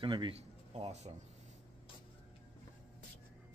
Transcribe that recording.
Gonna be awesome.